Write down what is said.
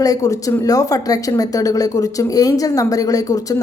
കുറിച്ചും law of attraction മെത്തേഡുകളെക്കുറിച്ചും Angel നമ്പറുകളെക്കുറിച്ചും.